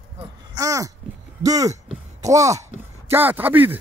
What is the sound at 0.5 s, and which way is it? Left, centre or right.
Speech, centre.